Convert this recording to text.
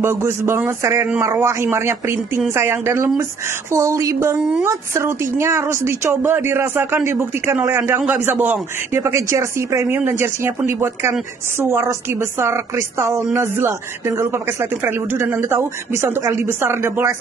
Bagus banget, seren marwah, himarnya printing sayang dan lemes, flowy banget, serutinya harus dicoba, dirasakan, dibuktikan oleh Anda. Aku nggak bisa bohong. Dia pakai jersey premium dan jerseynya pun dibuatkan Swarovski besar kristal Nazla. Dan gak lupa pakai sleting friendly wudu, dan Anda tahu bisa untuk LD besar, double.